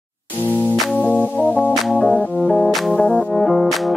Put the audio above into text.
(no speech)